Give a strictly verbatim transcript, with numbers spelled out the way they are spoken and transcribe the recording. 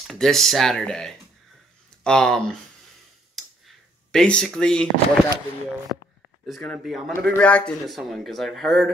this Saturday. Um, basically, what that video is gonna be, I'm gonna be reacting to someone because I've heard.